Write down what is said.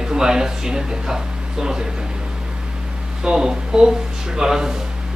F-G는 베타 써놓으세요. 일단 기본적으로. 써놓고 출발하는 거야.